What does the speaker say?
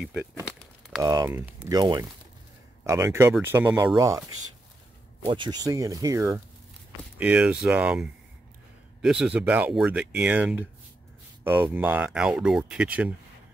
Keep it going. I've uncovered some of my rocks. What you're seeing here is this is about where the end of my outdoor kitchen.